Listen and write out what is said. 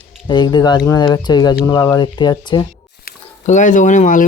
এদিক দিয়ে গাছগুলো দেখাচ্ছে, ওই গাছগুলো বাবা দেখতে যাচ্ছে। তো গাইস ওখানে মাল।